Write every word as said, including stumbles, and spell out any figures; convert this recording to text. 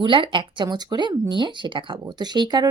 Regular এক চামচ করে নিয়ে সেটা খাবো। তো সেই কারণে।